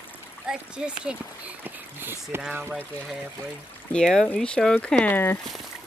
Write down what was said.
Just kidding. You can sit down right there halfway. Yep, you sure can.